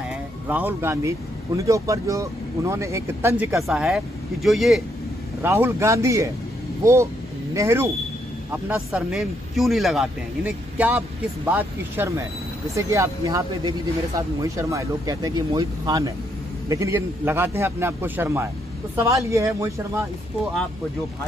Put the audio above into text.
है राहुल गांधी, उनके ऊपर जो उन्होंने एक तंज कसा है कि जो ये राहुल गांधी है वो नेहरू अपना सरनेम क्यों नहीं लगाते हैं, इन्हें क्या किस बात की शर्म है। जैसे कि आप यहाँ पे देख लीजिए, मेरे साथ मोहित शर्मा है। लोग कहते हैं कि मोहित खान है, लेकिन ये लगाते हैं अपने आप को शर्मा है। तो सवाल ये है मोहित शर्मा, इसको आप जो